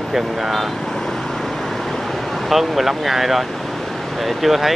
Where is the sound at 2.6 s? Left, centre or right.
Centre.